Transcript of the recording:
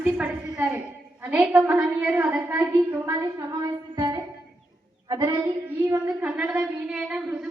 ಪಡಿಸಿದ್ದಾರೆ. ಅನೇಕ ಮಹನೀಯರು ಅದಕ್ಕಾಗಿ ತುಂಬಾನೇ ಶ್ರಮ ವಹಿಸಿದ್ದಾರೆ. ಅದರಲ್ಲಿ ಈ ಒಂದು ಕನ್ನಡದ ವೀಣೆಯನ್ನ ಮೃದು.